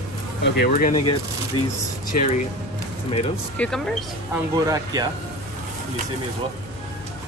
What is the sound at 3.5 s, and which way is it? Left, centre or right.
Speech, centre.